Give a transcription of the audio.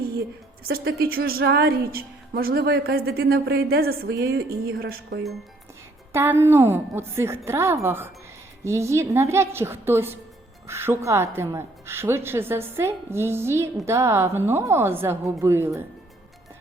Її. Це все ж таки чужа річ. Можливо, якась дитина прийде за своєю іграшкою. Та ну, у цих травах її навряд чи хтось шукатиме. Швидше за все, її давно загубили.